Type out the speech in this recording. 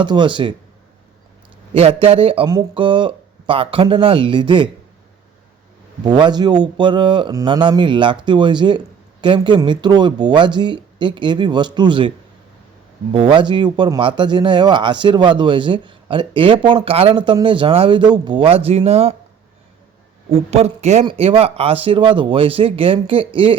મહત્ત્વ છે એ અત્યારે અમુક પાખંડના લીધે ભુવાજીઓ ઉપર નનામી લાગતી હોય છે. કેમ કે મિત્રો, ભુવાજી એક એવી વસ્તુ છે, ભુવાજી ઉપર માતાજીના એવા આશીર્વાદ હોય છે. અને એ પણ કારણ તમને જણાવી દઉં, ભુવાજીના ઉપર કેમ એવા આશીર્વાદ હોય છે. કેમ કે એ